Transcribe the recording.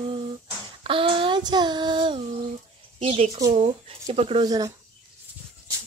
आ जाओ। ये देखो, ये पकड़ो ज़रा।